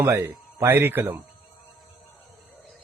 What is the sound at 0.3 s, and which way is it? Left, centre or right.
Speech, right.